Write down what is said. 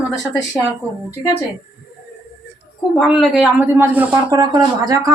তোমাদের সাথে শেয়ার করবো, ঠিক আছে? খুব ভালো লাগে এই আমুদি মাছগুলো কড়কড়া করে ভাজা।